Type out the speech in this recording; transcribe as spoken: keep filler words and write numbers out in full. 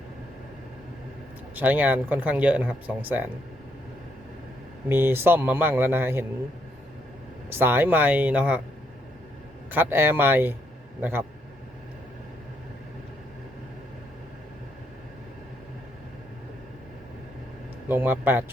ใช้งานค่อนข้างเยอะนะครับ สองแสน มีซ่อมมามั่งแล้วนะฮะเห็น สายใหม่นะฮะ คัดแอร์ใหม่นะครับ ลงมา แปด